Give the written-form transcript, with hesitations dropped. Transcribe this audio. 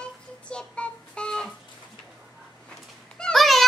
谢谢拜拜。不。